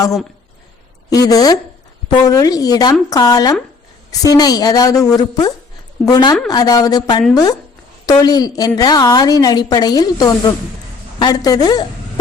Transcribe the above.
ஆகும். இது பொருள், இடம், காலம், சினை அதாவது உறுப்பு, குணம் அதாவது பண்பு, தொழில் என்ற ஆறின் அடிப்படையில் தோன்றும். அடுத்தது.